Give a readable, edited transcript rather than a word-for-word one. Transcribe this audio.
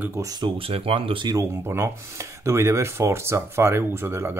Costose, quando si rompono dovete per forza fare uso della.